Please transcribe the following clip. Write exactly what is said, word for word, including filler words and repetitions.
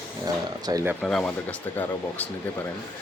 চাইলে আপনারা আমাদের কাছ থেকে আরও বক্স নিতে পারেন।